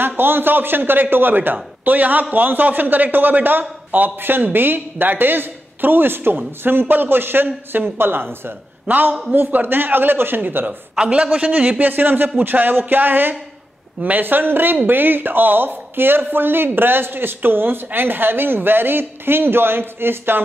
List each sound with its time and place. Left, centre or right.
0.2 s speech: right
11.0 s a man's voice: right
11.8 s speech: right